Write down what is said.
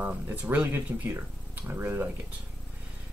It's a really good computer. I really like it.